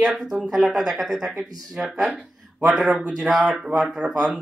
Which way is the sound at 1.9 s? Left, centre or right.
Right.